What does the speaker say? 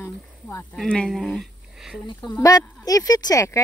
Water. Man, So when you come but if you check,